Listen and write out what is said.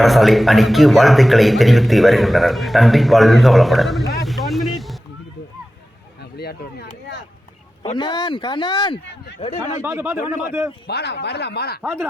பாடசாலை அணிக்கு வாழ்த்துக்களை தெரிவித்து வருகின்றனர். நன்றி, வாழ்க வளமுடன். கண்ணன் கண்ணன். பாத்து பாத்து பாத்து. வாடா வரலாம் வாடா. பாத்துடா.